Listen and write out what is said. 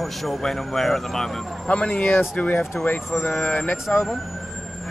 Not sure when and where at the moment. How many years do we have to wait for the next album?